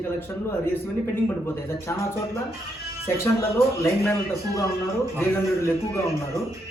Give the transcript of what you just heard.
కలెక్షన్లు, అరియర్స్ ఇవన్నీ పెండింగ్ పడిపోతాయి సార్. చాలా చోట్ల సెక్షన్లలో లైన్ మ్యాన్లు తక్కువగా ఉన్నారు, జేఎల్ఎంలు ఎక్కువగా ఉన్నారు.